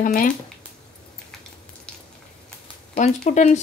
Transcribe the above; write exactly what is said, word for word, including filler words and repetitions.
हमें पंचफुटन।